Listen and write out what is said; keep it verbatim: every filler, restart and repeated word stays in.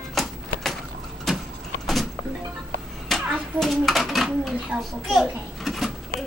Ask me if you need help, okay? Okay.